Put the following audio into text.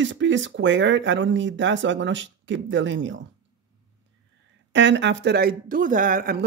It's pretty squared. I don't need that, so I'm gonna keep the lineal. And after I do that, I'm